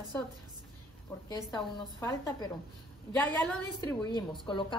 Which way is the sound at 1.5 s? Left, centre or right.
Centre.